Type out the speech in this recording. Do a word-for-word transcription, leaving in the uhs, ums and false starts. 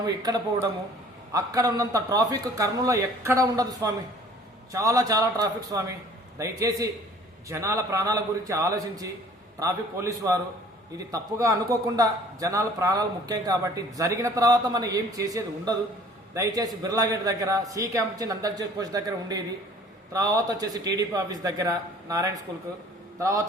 ఇక్కడ పోవడము, అక్కడ ఉన్నంత ట్రాఫిక్ కర్నూలులో ఎక్కడ ఉండదు స్వామి. చాలా చాలా ట్రాఫిక్ స్వామి. దయచేసి జనాల ప్రాణాల గురించి ఆలోచించి ట్రాఫిక్ పోలీసు వారు ఇది తప్పుగా అనుకోకుండా, జనాల ప్రాణాలు ముఖ్యం కాబట్టి జరిగిన తర్వాత మనం ఏం చేసేది ఉండదు. దయచేసి బిర్లా గేట్ దగ్గర, సి క్యాంప్ నుంచి నందల్ చెక్ పోస్ట్ దగ్గర ఉండేది, తర్వాత వచ్చేసి టీడీపీ ఆఫీస్ దగ్గర నారాయణ స్కూల్కు తర్వాత.